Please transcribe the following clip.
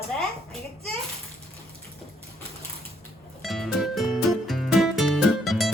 돼. 알겠지?